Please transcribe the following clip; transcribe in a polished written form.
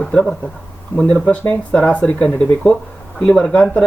ಉತ್ತರ ಬರ್ತದೆ. ಮುಂದಿನ ಪ್ರಶ್ನೆ, ಸರಾಸರಿ ಕಂಡುಹಿಡಬೇಕು. ಇಲ್ಲಿ ವರ್ಗಾಂತರ.